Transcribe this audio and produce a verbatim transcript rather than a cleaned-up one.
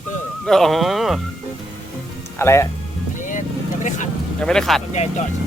อ๋อ อะไรอะ อันนี้ยังไม่ได้ขัด ยังไม่ได้ขัด ส่วนใหญ่จอด